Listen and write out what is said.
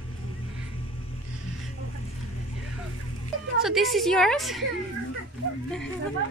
So this is yours?